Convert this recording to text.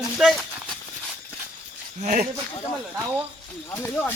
તમે લડાવો.